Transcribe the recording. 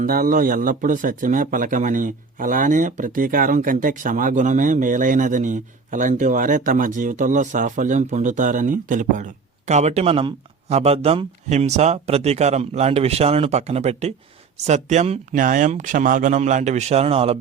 గ్రంథాల్లో ఎల్లప్పుడూ సత్యమే పలకమని, అలానే ప్రతీకారం కంటే క్షమాగుణమే మేలైనదని, అలాంటి వారే తమ జీవితంలో సాఫల్యం పొందుతారని తెలిపాడు. కాబట్టి మనం అబద్ధం, హింస, ప్రతీకారం లాంటి విషయాలను పక్కన పెట్టి సత్యం, న్యాయం, క్షమాగుణం లాంటి విషయాలను.